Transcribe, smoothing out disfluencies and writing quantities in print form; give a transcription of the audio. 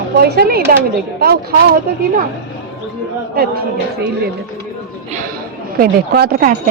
পয়সা নেই দামি দেখে, তাও খাওয়া হতো কি না? তা ঠিক আছে, এই লে। কই দেখ কত কাটতে।